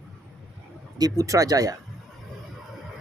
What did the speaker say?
Di Putrajaya.